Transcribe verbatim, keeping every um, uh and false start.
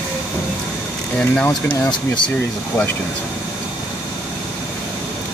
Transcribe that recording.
And now it's gonna ask me a series of questions.